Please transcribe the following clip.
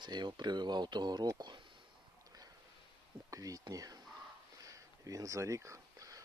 Це я його прививав того року у квітні. Він за рік.